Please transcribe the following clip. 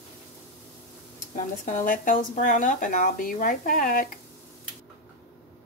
And I'm just going to let those brown up and I'll be right back.